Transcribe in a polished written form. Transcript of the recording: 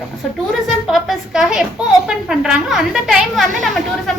So tourism பர்பஸ்க்காக எப்போ open பண்ணுறாங்களோ அந்த டைம் வந்து நம்ம டூரிசம்.